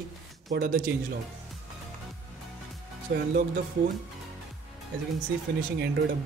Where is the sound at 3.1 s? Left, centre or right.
Right.